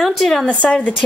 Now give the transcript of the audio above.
Mounted on the side of the